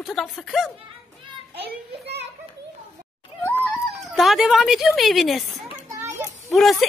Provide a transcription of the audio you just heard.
Ortadan sakın. Evimize yakın değil. Daha devam ediyor mu eviniz? Burası.